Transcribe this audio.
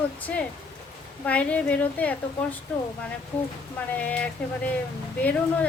হচ্ছে বাইরে বেরোতে এত কষ্ট, মানে খুব মানে একেবারে বেরোনো।